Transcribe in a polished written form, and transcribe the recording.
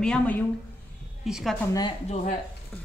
मियाँ मयू इसका थमने जो है।